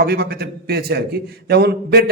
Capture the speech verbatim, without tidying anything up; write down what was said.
হবে বা পেতে পেয়েছে আর কি। যেমন বেটার।